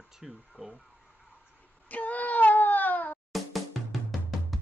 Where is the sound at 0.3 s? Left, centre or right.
Centre.